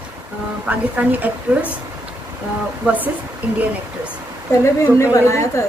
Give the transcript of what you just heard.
Pakistani actress versus Indian actress. पहले भी हमने बनाया था।